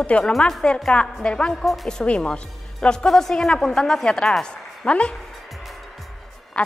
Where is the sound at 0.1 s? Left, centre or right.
Left.